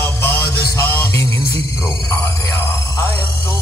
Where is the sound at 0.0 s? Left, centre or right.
Left.